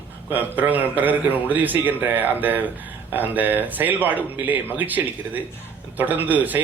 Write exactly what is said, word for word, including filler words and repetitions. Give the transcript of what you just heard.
பிற- பிறருக்கு உதவி செய்கின்ற அந்த அந்த செயல்பாடு உண்மையிலே மகிழ்ச்சி அளிக்கிறது. தொடர்ந்து.